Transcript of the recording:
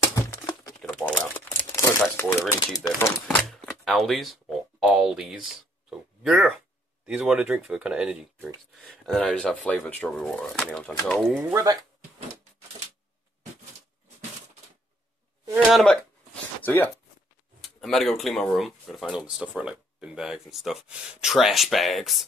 Just get a bottle out. 4 packs of 4, they're really cheap. They're from Aldi's or Aldi's. So yeah, these are what I drink for kind of energy drinks. And then I just have flavored strawberry water any other time. So right back. And I'm back. So yeah, I'm about to go clean my room. Gotta find all the stuff for it, like bin bags and stuff, trash bags.